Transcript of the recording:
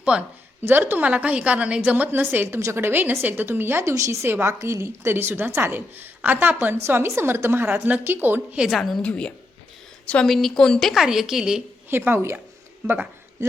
पण जर तुम्हाला काही कारणाने जमत नसेल, तुमच्याकडे वेळ नसेल, तर तुम्ही या दिवशी सेवा केली तरीसुद्धा चालेल. आता आपण स्वामी समर्थ महाराज नक्की कोण हे जाणून घेऊया. स्वामींनी कोणते कार्य केले हे पाहूया. बघा.